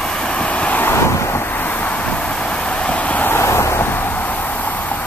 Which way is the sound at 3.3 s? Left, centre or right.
Left.